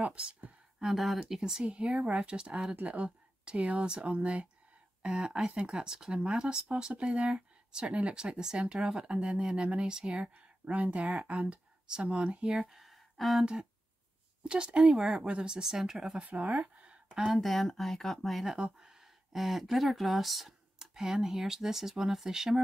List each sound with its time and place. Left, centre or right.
0.0 s a sound: right
0.9 s speech: centre
2.7 s speech: right
10.3 s speech: right
12.4 s speech: centre
14.4 s speech: centre
16.3 s speech: right
17.1 s speech: centre
18.8 s speech: centre